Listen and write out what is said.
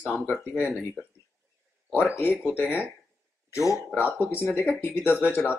काम करती है या नहीं करती। और एक होते हैं जो रात को, किसी ने देखा टीवी 10 बजे चलाते।